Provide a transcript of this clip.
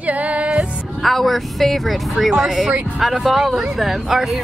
Yes! Our favorite freeway out of all of them. Our